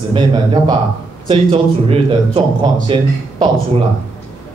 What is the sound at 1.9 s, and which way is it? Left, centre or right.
A man's voice, centre.